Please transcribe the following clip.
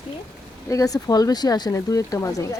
এই গাছে ফল বেশি আসে না, দুই একটা মাঝে মাঝে।